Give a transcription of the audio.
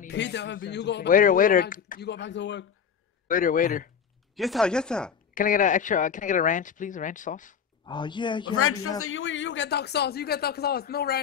Peter, you go back. Waiter, waiter. You go back to work. Waiter, waiter. Yes, sir. Yes, sir. Can I get an extra? Can I get a ranch, please? A ranch sauce? Oh, yeah, yeah. Ranch sauce. You get duck sauce. You get duck sauce. No ranch.